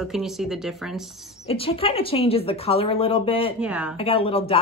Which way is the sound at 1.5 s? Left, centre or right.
Centre.